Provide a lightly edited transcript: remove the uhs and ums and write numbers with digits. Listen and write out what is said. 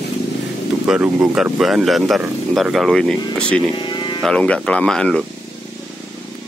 Itu baru bongkar bahan lah, ntar kalau ini kesini. Kalau nggak kelamaan loh.